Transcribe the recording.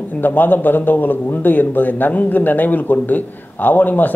இந்த மாதம் பிறந்தவங்களுக்கு உண்டு என்பதை நன்கு நினைவில் கொண்டு ஆவணி மாதம்.